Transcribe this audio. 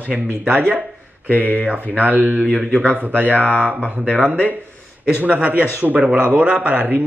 En mi talla, que al final yo calzo talla bastante grande. Es una zapatilla súper voladora para ritmo.